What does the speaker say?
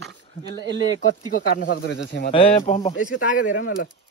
यसले कतिको काट्न सक्दो रहेछ छेमा। ए। यसको तागत हेरौँ न ल।